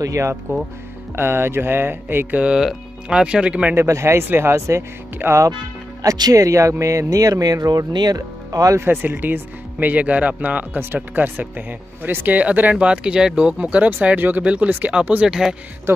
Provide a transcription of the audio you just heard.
तो ये आपको जो है एक ऑप्शन रिकमेंडेबल है इस लिहाज से कि आप अच्छे एरिया में near main road, near all facilities में ये घर अपना कंस्ट्रक्ट कर सकते हैं। और इसके अदर एंड बात की जाए डोक मुकर्रब साइड जो कि बिल्कुल इसके अपोजिट है, तो।